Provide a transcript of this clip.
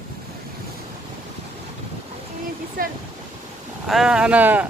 Ini diesel. أنا.